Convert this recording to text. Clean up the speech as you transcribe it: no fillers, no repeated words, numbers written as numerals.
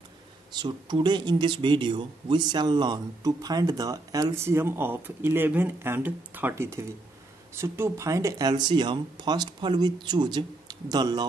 So today in this video we shall learn to find the LCM of 11 and 33. So to find LCM, first of all we choose the